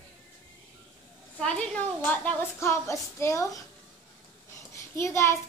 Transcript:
So I didn't know what that was called, but still, you guys